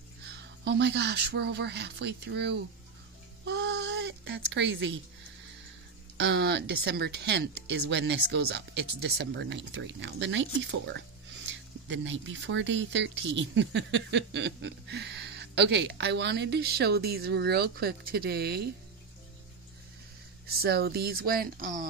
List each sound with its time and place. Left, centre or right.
0.2 s speech: right
3.4 s a sound: right
6.1 s speech: right
20.4 s speech: right